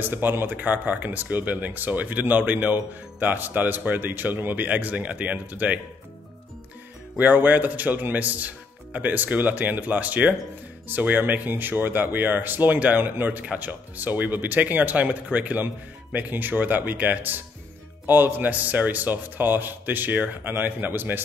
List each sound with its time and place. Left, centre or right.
0.0 s speech: right
7.2 s speech: right